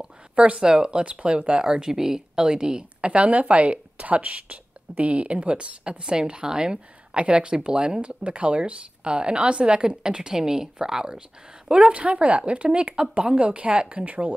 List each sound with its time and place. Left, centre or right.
0.4 s speech: right
11.7 s speech: right